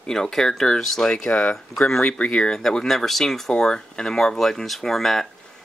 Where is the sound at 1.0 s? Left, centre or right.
Left.